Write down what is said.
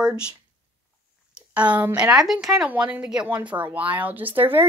And I've been kind of wanting to get one for a while. Just they're very